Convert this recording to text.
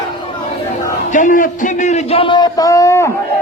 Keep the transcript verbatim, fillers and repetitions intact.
Jamaat Shibir Janata.